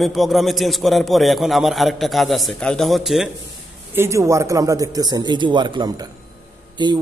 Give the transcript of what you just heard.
আমি প্রোগ্রামে চেঞ্জ করার পরে এখন আমার আরেকটা কাজ আছে। কাজটা হচ্ছে এই যে ওয়ার্কলামটা দেখতেছেন, এই যে ওয়ার্কলামটা, এই